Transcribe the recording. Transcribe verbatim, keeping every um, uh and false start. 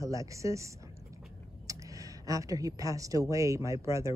Alexis. After he passed away, my brother